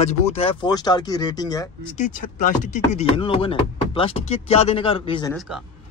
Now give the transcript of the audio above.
मजबूत है, 4 स्टार की रेटिंग है। इसकी छत प्लास्टिक की क्यों दी है इन लोगों ने? प्लास्टिक की क्या देने का रीजन है इसका?